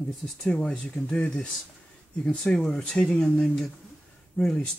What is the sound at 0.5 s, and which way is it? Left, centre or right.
Speech, centre.